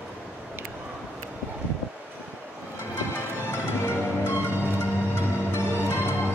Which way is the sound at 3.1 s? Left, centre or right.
Left.